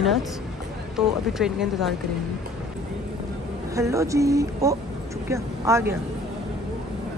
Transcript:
Minutes, तो अभी train का इंतज़ार करेंगे। हेलो जी, ओ चुप गया, आ गया।